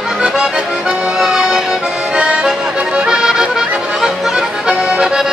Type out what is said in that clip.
(no speech)